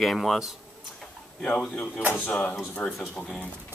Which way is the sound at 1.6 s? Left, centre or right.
Centre.